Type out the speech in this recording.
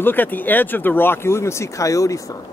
Look at the edge of the rock, you'll even see coyote fur.